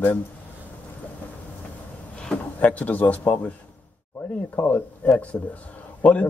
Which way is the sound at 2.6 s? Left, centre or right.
Left.